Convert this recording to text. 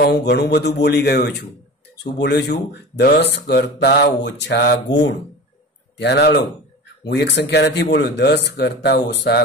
હું ઘણું બધું બોલી ગયો છું. શું બોલ્યો છું? 10 કરતા ઓછા ગુણ. ધ્યાન આલો, હું એક સંખ્યા નથી બોલ્યો, 10 કરતા ઓછા.